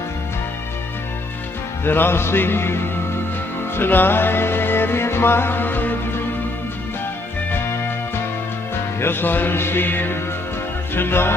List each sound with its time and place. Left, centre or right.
1.9 s music: left
9.0 s music: left